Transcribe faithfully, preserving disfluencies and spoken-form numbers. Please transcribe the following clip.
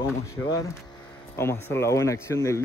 Vamos a llevar, vamos a hacer la buena acción del